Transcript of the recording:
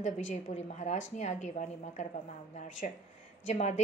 વિજયપુરી મહારાજની આગેવાનીમાં કરવામાં આવનાર છે, જેમાં.